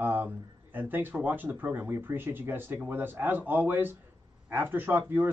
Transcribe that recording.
And thanks for watching the program. We appreciate you guys sticking with us. As always, Aftershock viewers,